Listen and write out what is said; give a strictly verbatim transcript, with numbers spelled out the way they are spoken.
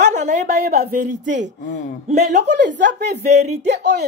Bana na ye bayeba vérité. Mm. Mais lokola eza mpe vérité oyo.